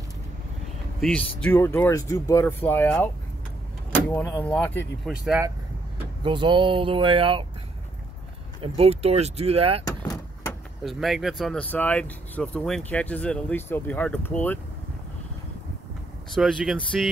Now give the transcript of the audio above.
These doors do butterfly out. If you want to unlock it, you push that. It goes all the way out. And both doors do that. There's magnets on the side, so if the wind catches it, at least it'll be hard to pull it. So as you can see,